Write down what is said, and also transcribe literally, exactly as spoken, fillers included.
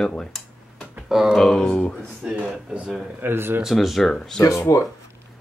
Uh, Oh, It's the uh, Azure. Azure. It's an Azure. So guess what?